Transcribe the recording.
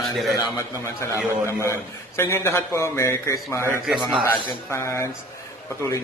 Direk. Salamat naman, salamat naman. Yun, yun. Sa inyong lahat po, Merry Christmas. Merry Sa mga Christmas. pageant fans. Patuloy.